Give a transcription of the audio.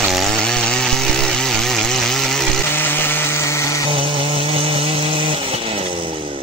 (no speech)